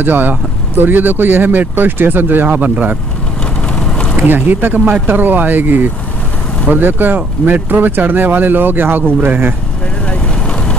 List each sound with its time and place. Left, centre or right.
0.0 s speech: right
3.8 s a sound: centre
4.2 s speech: right
4.7 s speech: right
5.0 s speech: right